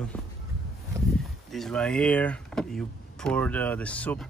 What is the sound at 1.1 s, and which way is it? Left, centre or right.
Speech, centre.